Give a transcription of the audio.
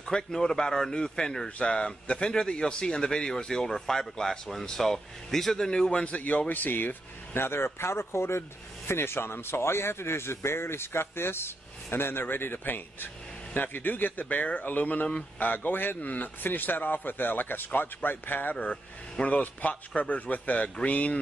Quick note about our new fenders. The fender that you'll see in the video is the older fiberglass one, so these are the new ones that you'll receive. Now they're a powder coated finish on them, so all you have to do is just barely scuff this and then they're ready to paint. Now if you do get the bare aluminum, go ahead and finish that off with like a Scotch-Brite pad or one of those pot scrubbers with a green.